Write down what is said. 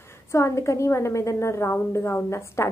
So అందుకని మనం ఏదన్నా రౌండ్గా ఉన్న స్టడ్.